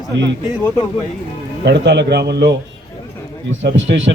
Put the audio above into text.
ఈ కడ్తాల గ్రామంలో ఈ సబ్ స్టేషన్.